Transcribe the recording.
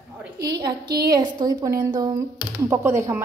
Y aquí estoy poniendo un poco de jamaica.